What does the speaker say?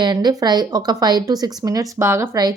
Fry ఒక 5 to 6 minutes బాగా fry.